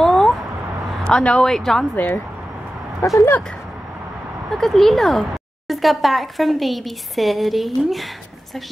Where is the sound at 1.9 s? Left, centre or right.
Left.